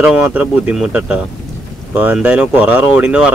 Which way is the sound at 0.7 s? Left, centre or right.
Centre.